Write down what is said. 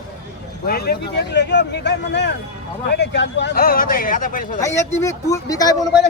पहिले बी देख लेजो, मी काय म्हणे पहिले चालतो. हो, आता पहिले. काही येत नाही. मी काय बोलू पहिले.